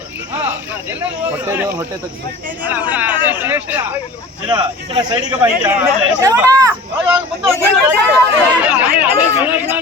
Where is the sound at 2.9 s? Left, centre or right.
Centre.